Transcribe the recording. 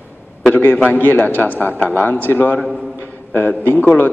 Pentru că Evanghelia aceasta a talanților, dincolo